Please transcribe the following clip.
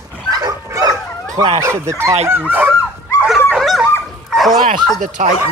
Clash of the Titans. Clash of the Titans.